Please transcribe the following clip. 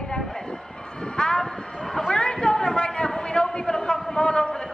We're in Dublin right now, but we know people have come from all over the